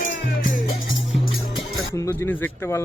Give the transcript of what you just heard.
একটা সুন্দর জিনিস দেখতে পারলাম।